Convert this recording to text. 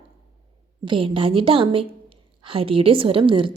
വേണ്ടാഞ്ഞിട്ടാ അമ്മേ. ഹരിയുടെ സ്വരം.